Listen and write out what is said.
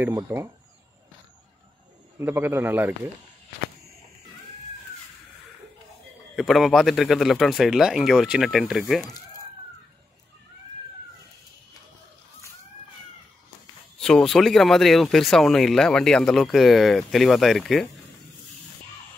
மட்டும் இந்த பக்கத்தில் நல்லா இருக்குது. இப்போ நம்ம பார்த்துட்டு இருக்கிறது லெஃப்ட் ஹேண்ட் சைடில் இங்கே ஒரு சின்ன டென்ட் இருக்குது. ஸோ சொல்லிக்கிற மாதிரி எதுவும் பெருசாக ஒன்றும் இல்லை, வண்டி அந்தளவுக்கு தெளிவாக தான் இருக்குது.